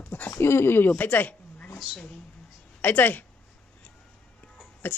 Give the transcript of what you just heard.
呦呦呦呦呦！爱在，爱在。